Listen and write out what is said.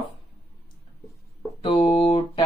total.